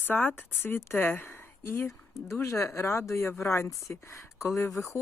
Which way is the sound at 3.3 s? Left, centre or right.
Left.